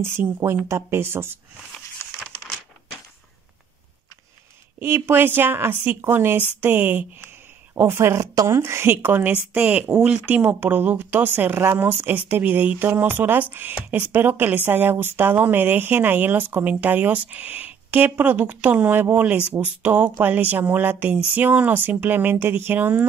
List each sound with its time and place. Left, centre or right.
0.2 s speech: right
4.7 s speech: right
7.7 s speech: right